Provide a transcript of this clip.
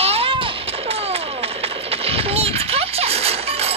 Needs ketchup.